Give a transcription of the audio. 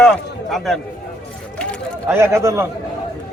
কান্দেন। আইয়া 1000 লন।